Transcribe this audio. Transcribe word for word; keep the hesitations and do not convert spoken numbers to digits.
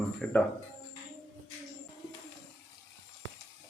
ഇട്ടോ.